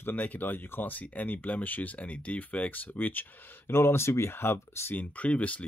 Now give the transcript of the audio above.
To the naked eye, you can't see any blemishes, any defects, which in all honesty we have seen previously.